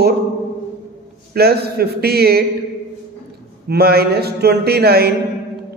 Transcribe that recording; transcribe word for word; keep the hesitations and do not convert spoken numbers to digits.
Plus fifty eight minus twenty nine.